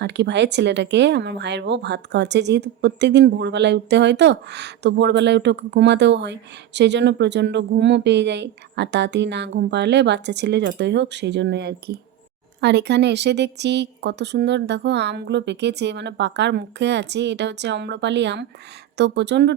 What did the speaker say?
আর কি ভাইয়ের ছেলেটাকে আমার ভাইয়ের বউ ভাত খাওয়াচ্ছে। যেহেতু প্রত্যেক দিন ভোরবেলায় উঠতে হয়, তো তো ভোরবেলায় উঠে ওকে ঘুমাতেও হয়, সেই জন্য প্রচণ্ড ঘুমও পেয়ে যায়। আর তাড়াতাড়ি না ঘুম পাড়ালে বাচ্চা ছেলে যতই হোক, সেই জন্যই আর কি। আর এখানে এসে দেখছি কত সুন্দর দেখো আমগুলো পেকেছে, মানে পাকার মুখে আছে। এটা হচ্ছে আম্রপালি আম। তো প্রচণ্ড।